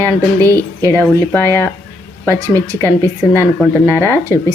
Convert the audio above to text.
అంటుంది, ఇక్కడ ఉల్లిపాయ పచ్చిమిర్చి కనిపిస్తుంది అనుకుంటున్నారా?